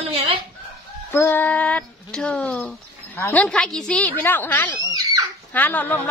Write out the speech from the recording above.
เปิดโถ เงินขายขี้ซี้พี่น้อง หาหลอดลม